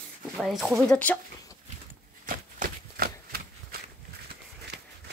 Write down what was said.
On va aller trouver d'autres chats.